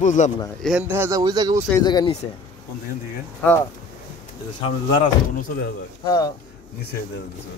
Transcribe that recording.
বুঝলাম না, এখান দেখা যায় ওই জায়গায় উঁচু, এই জায়গায় নিচে। কোন দিকে? হ্যাঁ, সামনে যারা আছে কোন উঁচু দেখা যায়। হ্যাঁ, নিচে দেখা যাচ্ছে।